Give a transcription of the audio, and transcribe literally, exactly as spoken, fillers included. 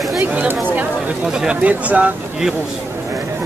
Le troisième, Pizza. Il est rose.